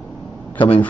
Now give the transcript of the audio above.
Coming.